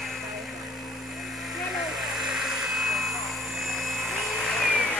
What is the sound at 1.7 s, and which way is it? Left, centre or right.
Vehicle, centre.